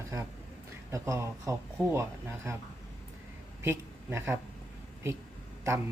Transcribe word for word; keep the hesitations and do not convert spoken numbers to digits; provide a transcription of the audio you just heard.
นะครับ แล้วก็ข้าวคั่วนะครับ พริกนะครับ พริกตำ